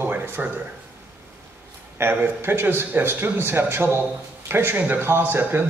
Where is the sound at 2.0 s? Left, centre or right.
Right.